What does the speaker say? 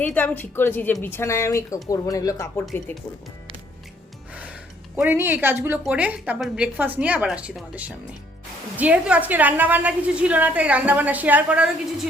এই তো আমি ঠিক করেছি যে বিছানায় আমি করবো না, এগুলো কাপড় পেতে করবো। করে নিয়ে এই কাজগুলো করে তারপর ব্রেকফাস্ট নিয়ে আবার আসছি তোমাদের সামনে। যেহেতু আজকে রান্না বান্না কিছু ছিল না, তাই রান্না বান্না শেয়ার করারও কিছু ছিল।